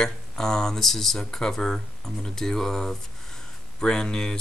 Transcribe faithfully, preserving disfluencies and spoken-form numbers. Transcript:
Uh, this is a cover I'm gonna do of brand new.